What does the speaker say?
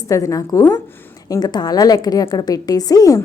నాకు. ఇంకా తాళాలు ఎక్కడి అక్కడ పెట్టేసి.